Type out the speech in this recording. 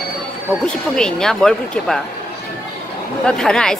먹고 싶은 게 있냐? 뭘 그렇게 봐. 더 다른.